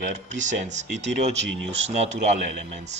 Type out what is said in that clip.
Presents heterogeneous natural elements.